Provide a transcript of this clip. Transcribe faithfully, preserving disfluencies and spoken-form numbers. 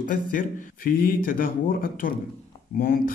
تؤثر في تدهور التربة.